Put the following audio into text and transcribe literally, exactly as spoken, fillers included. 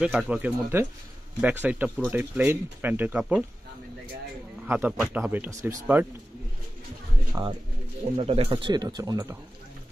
কাটওয়ার্কের মধ্যে। ব্যাক সাইডটা পুরোটাই প্লেন, প্যান্টের কাপড়। হাতার পার্টটা হবে এটা স্লিভস পার্ট। আর ওড়নাটা দেখাচ্ছি, এটা হচ্ছে ওড়নাটা।